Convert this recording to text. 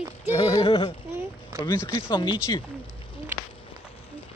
Well, minsa Chris Fong nichu.